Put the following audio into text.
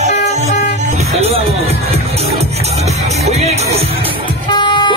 Saludamos. Muy bien.